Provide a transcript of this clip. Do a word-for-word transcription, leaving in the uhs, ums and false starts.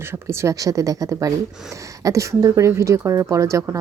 সব কিছু একসাথে দেখাতে পারি। এত সুন্দর করে ভিডিও করার পরও যখন।